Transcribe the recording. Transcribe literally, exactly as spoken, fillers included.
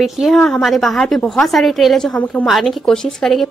लिए। हाँ, हमारे बाहर भी बहुत सारे ट्रेल है जो हमको मारने की कोशिश करेंगे।